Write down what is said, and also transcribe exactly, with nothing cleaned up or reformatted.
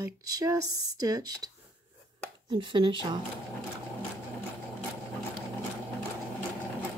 I just stitched and finish off.